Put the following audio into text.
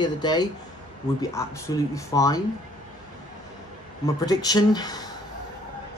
The day, we'll be absolutely fine. My prediction.